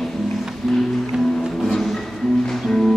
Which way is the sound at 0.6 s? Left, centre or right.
Centre.